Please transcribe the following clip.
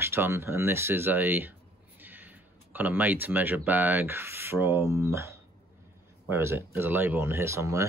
Ton, and this is a kind of made to measure bag from, where is it? There's a label on here somewhere.